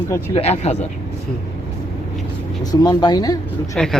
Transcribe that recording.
ছিল 1000। মুসলমান বাহিনী লোক সংখ্যা।